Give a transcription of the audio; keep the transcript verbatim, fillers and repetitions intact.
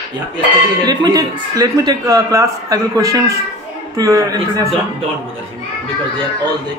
Yeah, yesterday Let me take let me take uh, class. I will questions to your intelligence. Don't, don't bother him because they are all the.